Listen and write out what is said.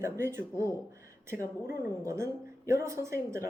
대답을 해주고 제가 모르는 거는 여러 선생님들하고.